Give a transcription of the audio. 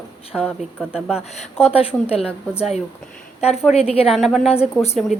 স্বাভাবিক কথা, বা কথা শুনতে লাগবো, যাই হোক। তারপর এদিকে রান্নাবান্না যে করছিলাম।